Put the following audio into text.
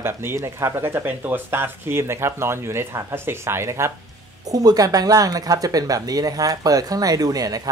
แบบนี้นะครับแล้วก็จะเป็นตัว Starscream นะครับนอนอยู่ในถาดพลาสติกใสนะครับคู่มือการแปลงร่างนะครับจะเป็นแบบนี้นะฮะเปิดข้างในดูเนี่ยนะครั